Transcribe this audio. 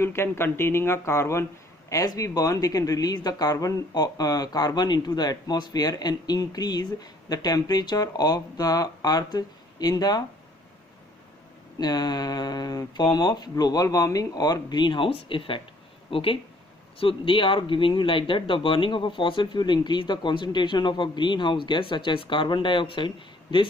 Can containing a carbon. As we burn, they can release the carbon into the atmosphere and increase the temperature of the earth in the form of global warming or greenhouse effect. Okay, so they are giving you like that. The burning of a fossil fuel increase the concentration of a greenhouse gas such as carbon dioxide. This